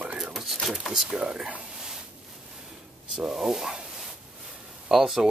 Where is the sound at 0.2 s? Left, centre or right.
Centre.